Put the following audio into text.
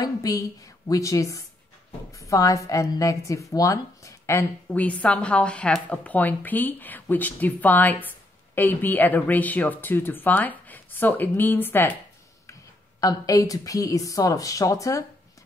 B, which is 5 and negative 1, and we somehow have a point P, which divides AB at a ratio of 2 to 5. So it means that A to P is sort of shorter.